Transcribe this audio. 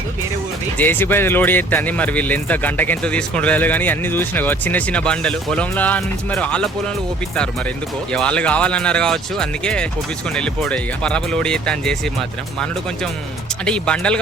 వేరే ఊరిది. JCB load చేస్తుంది. మరి వీళ్ళు ఎంత గంటకి ఎంత తీసుకుంటారో కానీ అన్ని చూసినా కదా, చిన్న చిన్న బండలు పొలంలో నుంచి మరి వాళ్ళ పొలంలో ఓపిస్తారు. మరి ఎందుకు ఇక వాళ్ళు కావాలన్నారు కావచ్చు, అందుకే ఒప్పించుకొని వెళ్ళిపోవడం. ఇక పర్రప లోడ్ చేస్తాను జేసీ మాత్రం. మనడు కొంచెం అంటే ఈ బండలు.